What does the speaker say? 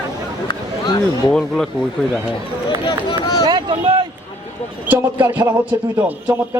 বলগুলো কই কই রাখে। চমৎকার খেলা হচ্ছে দুই দল, চমৎকার।